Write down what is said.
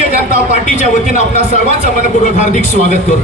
जनता पार्टीच्या वतीनं आपल्या सर्वांचं मनपूर्वक हार्दिक स्वागत करतो.